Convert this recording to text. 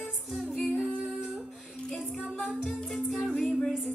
The view. It's got mountains, it's got rivers.